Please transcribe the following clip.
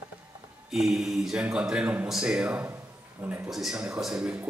Y yo encontré en un museo una exposición de José Luis.